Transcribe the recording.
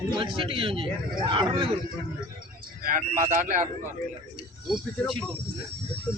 మా దాంట్లో.